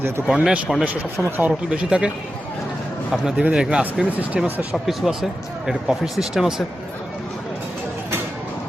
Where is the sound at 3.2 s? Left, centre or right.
Centre.